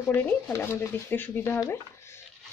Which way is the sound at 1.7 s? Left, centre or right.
Left.